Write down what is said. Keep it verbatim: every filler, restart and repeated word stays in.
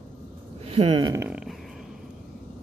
Hmm.